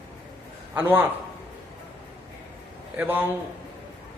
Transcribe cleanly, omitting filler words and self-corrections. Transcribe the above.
আনোয়ার এবং।